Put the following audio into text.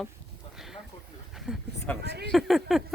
Sana.